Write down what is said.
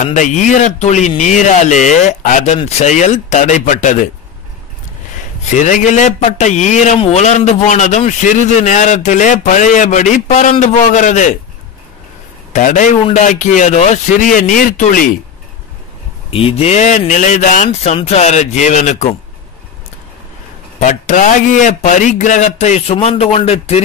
அந்த ஈரத்துளி நீராலே அதன் செயல் தடைப்பட்டது. சிறகிலே பட்ட ஈரம் உலர்ந்து போனதும் சிறிது நேரத்திலே பழையபடி பறந்து போகிறது. தடை உண்டாக்கியதோ சிறிய நீர்த்துளி. இதே நிலைதான் சம்சார ஜீவனுக்கும். பற்றாகிய பரிகிரகத்தை சுமந்து கொண்டு